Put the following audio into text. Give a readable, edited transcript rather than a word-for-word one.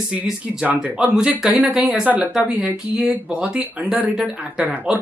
Series की जानते हैं। और मुझे कहीं ना कहीं ऐसा लगता भी है कि ये एक बहुत ही अंडररेटेड एक्टर है और